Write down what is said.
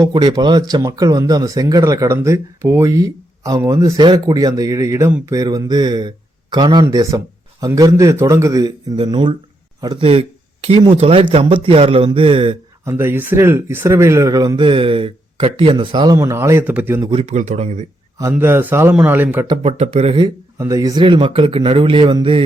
போகக்கூடிய பல லட்சம் மக்கள் வந்து அந்த செங்கடலை கடந்து போய் அவங்க வந்து சேரக்கூடிய அந்த இடம் பேர் வந்து கானான் தேசம். அங்கிருந்து தொடங்குது இந்த நூல். அடுத்து கிமு 956 வந்து அந்த இஸ்ரவேலர்கள் வந்து கட்டி அந்த சாலமன் ஆலயத்தை பற்றி வந்து குறிப்புகள் தொடங்குது. அந்த சாலமன் ஆலயம் கட்டப்பட்ட பிறகு அந்த இஸ்ரேல் மக்களுக்கு நடுவிலேயே வந்து